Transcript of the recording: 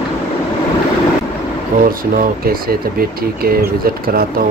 और सुनाओ, कैसे तबीयत ठीक है? विज़िट कराता हूँ।